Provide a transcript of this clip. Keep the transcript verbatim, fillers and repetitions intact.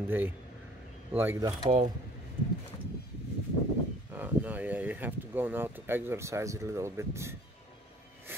Day, like the whole. Oh no, yeah, you have to go now to exercise a little bit.